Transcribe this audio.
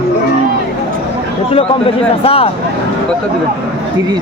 কম বেশি চাচা। কত দিবেন? 30।